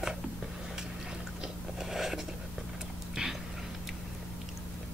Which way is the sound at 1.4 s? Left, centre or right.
Centre.